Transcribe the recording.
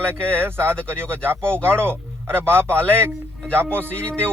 આલેખે સાદ કર્યો કે જાપો ઉઘાડો. અરે બાપ આલેખ, જાપો સી રીતે?